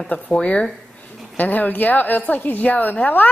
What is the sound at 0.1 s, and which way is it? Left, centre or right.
Speech, left.